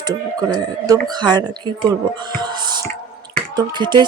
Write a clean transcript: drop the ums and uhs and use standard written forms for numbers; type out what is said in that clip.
করে, একদম খায় না, কি করবো, একদম খেতেই।